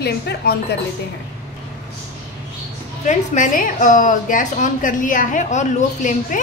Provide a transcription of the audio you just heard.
Flame पर on कर लेते हैं। फ्रेंड्स, मैंने गैस ऑन कर लिया है और लो फ्लेम पे।